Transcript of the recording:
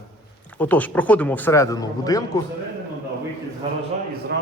Отож, проходимо всередину будинку. Всередину, да, вихід з гаража і зразу.